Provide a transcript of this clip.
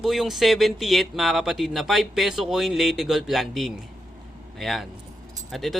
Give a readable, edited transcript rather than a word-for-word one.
Po yung 70th, mga kapatid, na 5 peso coin Leyte Gulf Landing. Ayan. At ito